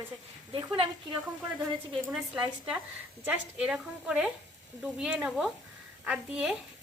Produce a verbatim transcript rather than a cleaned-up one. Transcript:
দেখুন আমি কীরকম করে ধরেছি বেগুনের স্লাইসটা, জাস্ট এরকম করে ডুবিয়ে নেব আর দিয়ে।